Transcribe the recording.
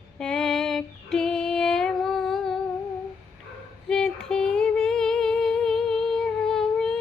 একটি এমন পৃথিবী।